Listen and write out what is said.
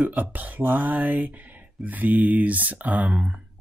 Apply these